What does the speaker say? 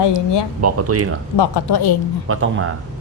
อย่างเงี้ย บอกกับตัวเองเหรอ บอกกับตัวเองค่ะ ว่าต้องมา